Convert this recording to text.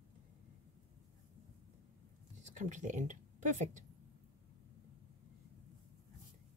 Just come to the end. Perfect.